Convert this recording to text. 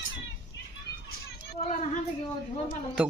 ତ।